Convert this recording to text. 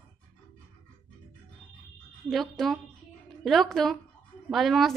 रुक तू, रुक तू, बाद में।